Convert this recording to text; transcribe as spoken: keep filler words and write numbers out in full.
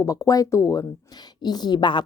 บักควายตู้อีขี้บาป